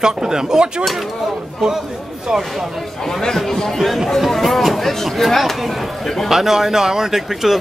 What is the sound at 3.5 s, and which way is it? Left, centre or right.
Speech, centre.